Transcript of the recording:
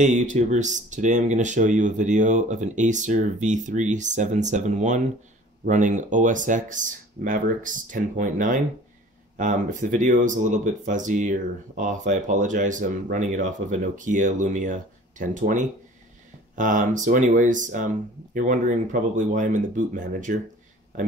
Hey YouTubers, today I'm going to show you a video of an Acer V3 771 running OS X Mavericks 10.9. If the video is a little bit fuzzy or off, I apologize. I'm running it off of a Nokia Lumia 1020. So anyways, you're wondering probably why I'm in the boot manager. I'm